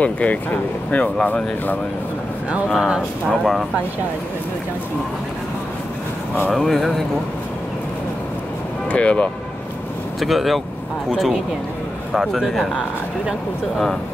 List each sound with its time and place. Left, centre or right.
0.0 s speech: left
2.7 s speech: centre
6.5 s speech: centre
8.9 s speech: left
10.2 s speech: centre